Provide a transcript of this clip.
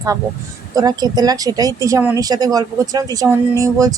খাবো, তোরা খেতে লাগ। সেটাই তিশামণির সাথে গল্প করছিলাম। তিশামণি বলছে।